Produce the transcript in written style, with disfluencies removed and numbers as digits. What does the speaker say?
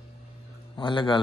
Olha, galera.